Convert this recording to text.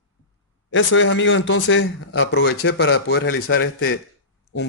Eso es, amigos, entonces aproveché para poder realizar este